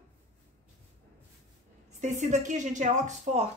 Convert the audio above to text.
Esse tecido aqui, gente, é Oxford.